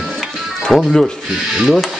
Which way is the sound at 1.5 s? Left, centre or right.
Centre.